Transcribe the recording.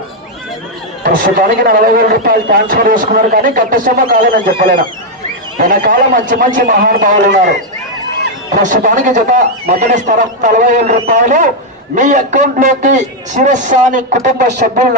ప్రస్తుతానికి 40,000 రూపాయలు ట్రాన్స్ఫర్ చేసుకున్నారు. కానీ గట్టి సొమ్ము కాదని నేను చెప్పలేను. వెనకాల మంచి మంచి మహానుభావులు ఉన్నారు. ప్రస్తుతానికి జత మొదటి స్థానం 40,000 రూపాయలు మీ అకౌంట్ లోకి చిరసాని కుటుంబ సభ్యులు.